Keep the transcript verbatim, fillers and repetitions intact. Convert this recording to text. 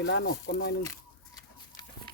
วลานอกก่อนหน่อยหนึง